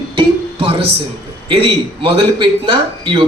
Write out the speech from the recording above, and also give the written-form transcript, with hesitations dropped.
50% ఇది మొదలుపెట్టిన ఈ.